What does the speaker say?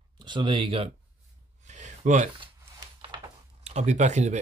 So there you go. Right, I'll be back in a bit.